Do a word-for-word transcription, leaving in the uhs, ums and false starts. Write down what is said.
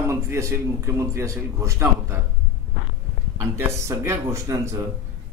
मंत्री असेल, मुख्यमंत्री असेल, घोषणा होतात आणि त्या सगळ्या घोषणांचं.